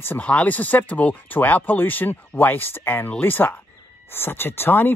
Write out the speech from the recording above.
Them highly susceptible to our pollution, waste and litter. Such a tiny